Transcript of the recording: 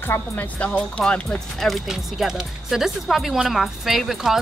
Complements the whole car and puts everything together. So this is probably one of my favorite cars.